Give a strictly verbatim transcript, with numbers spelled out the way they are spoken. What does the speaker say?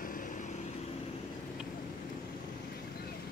(no speech)